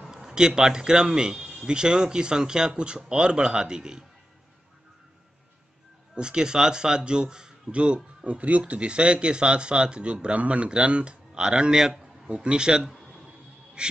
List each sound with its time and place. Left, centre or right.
0.1 s a man's voice: centre
6.1 s speech: right
12.3 s speech: right
12.8 s a sound: centre
13.8 s a man's voice: right